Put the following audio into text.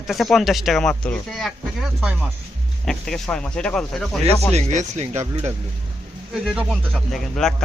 থাকতেছে 50 টাকা মাত্র। এটা 1 থেকে 6 মাস। 1 থেকে 6 মাস। এটা কত থাকছে? Wrestling, wrestling, WW. এই যে এটা 50 আপনার। দেখেন ব্ল্যাক।